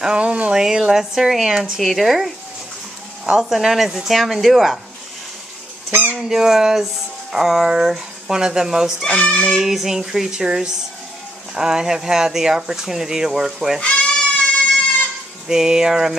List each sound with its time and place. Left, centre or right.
0.0 s speech: centre
5.9 s goose: right
6.1 s fowl: centre
7.3 s speech: centre
9.0 s speech: left
9.5 s speech: centre
13.7 s speech: left
15.4 s speech: centre